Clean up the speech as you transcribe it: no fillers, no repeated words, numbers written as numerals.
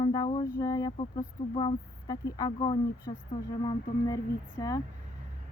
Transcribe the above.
Wyglądało, że ja po prostu byłam w takiej agonii przez to, że mam tą nerwicę.